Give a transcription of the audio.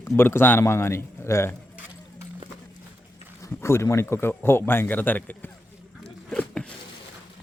ഇവിടേക്ക് സാധനം വാങ്ങാനേ അല്ലേ? 1 മണിക്കൊക്കെ ഭയങ്കര തിരക്ക്.